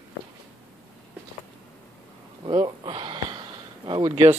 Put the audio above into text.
Well, I would guess